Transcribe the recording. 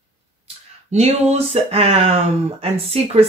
News and secrecy.